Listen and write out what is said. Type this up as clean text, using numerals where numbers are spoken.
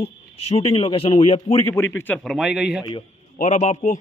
Shooting location हुई है, पूरी की पूरी पिक्चर फरमाई गई है। और अब आपको।